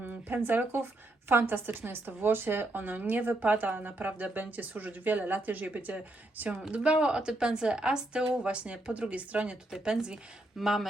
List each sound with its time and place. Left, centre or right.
0.3 s a woman's voice: right
9.6 s speech: centre